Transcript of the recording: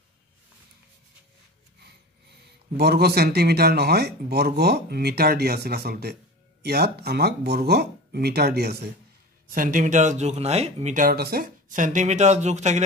বৰ্গ চেণ্টিমিটাৰ নহয়, বৰ্গ মিটাৰ দিয়া আছিল। আচলতে ইয়াত আমাক বৰ্গ মিটাৰ দি আছে, চেণ্টিমিটাৰৰ জোখ নাই, মিটাৰত আছে। চেণ্টিমিটাৰৰ জোখ থাকিলে।